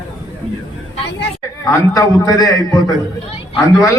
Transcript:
అంత ఉత్తదే అయిపోతుంది. అందువల్ల.